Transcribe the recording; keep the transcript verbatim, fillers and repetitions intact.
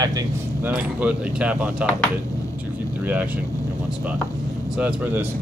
Acting, then I can put a cap on top of it to keep the reaction in one spot. So that's where this